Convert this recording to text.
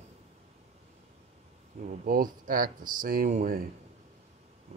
They will both act the same way.